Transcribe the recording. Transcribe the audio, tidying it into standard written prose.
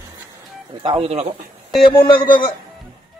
Ang tao ito nako. Kaya muna ko to.